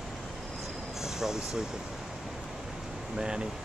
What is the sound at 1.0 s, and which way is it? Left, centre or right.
Speech, centre.